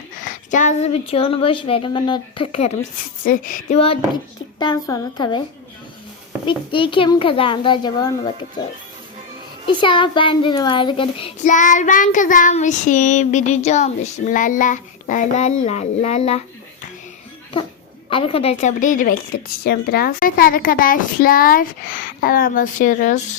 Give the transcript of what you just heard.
Cazı bitiyor, onu boş verin, ben onu takarım sizi. Duvar bittikten sonra tabi. Bitti, kim kazandı acaba, onu bakacağız. İnşallah ben derim arkadaşlar. Ben kazanmışım. Birinci olmuşum. La la la la la la la. Arkadaşlar, burayı da bekleteceğim biraz. Evet arkadaşlar. Hemen basıyoruz.